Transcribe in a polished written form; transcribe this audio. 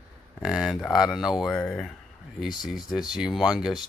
And out of nowhere, he sees this humongous